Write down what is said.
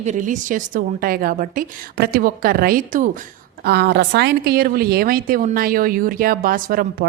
ఇవి రిలీజ్ చేస్తూ ఉంటాయి. కాబట్టి ప్రతి ఒక్క రైతు రసాయనిక ఎరువులు ఏవైతే ఉన్నాయో యూరియా, భాస్వరం,